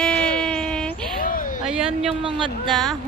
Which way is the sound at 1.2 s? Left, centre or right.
Left.